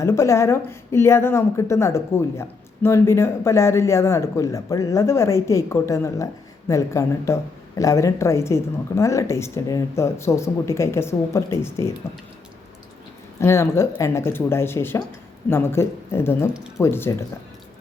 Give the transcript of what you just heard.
എന്നാലും പലഹാരം ഇല്ലാതെ നമുക്കിട്ട് നടക്കില്ല, നോൻപിന് പലഹാരം ഇല്ലാതെ നടക്കില്ല. അപ്പോൾ ഉള്ളത് വെറൈറ്റി ആയിക്കോട്ടെ എന്നുള്ള നിലക്കാണ് കേട്ടോ. എല്ലാവരും ട്രൈ ചെയ്ത് നോക്കണം, നല്ല ടേസ്റ്റ് ഉണ്ട് കേട്ടോ. സോസും കൂട്ടി കഴിക്കാൻ സൂപ്പർ ടേസ്റ്റ് ആയിരുന്നു. അങ്ങനെ നമുക്ക് എണ്ണയൊക്കെ ചൂടായ ശേഷം നമുക്ക് ഇതൊന്ന് പൊരിച്ചെടുക്കാം.